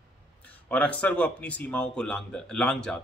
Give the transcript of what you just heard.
और अक्सर वो अपनी सीमाओं को लांग जाता।